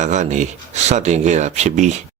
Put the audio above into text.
ကနေစတင်ခဲ့တာဖြစ်ပြီး။